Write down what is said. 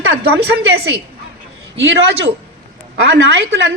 ధ్వంసం చేసి ఈరోజు ఆ నాయకులందరూ.